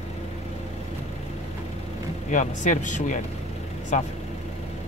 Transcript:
يلا سير بشوية عليك صافي.